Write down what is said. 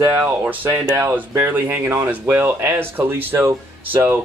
Or Sandow is barely hanging on as well as Kalisto. So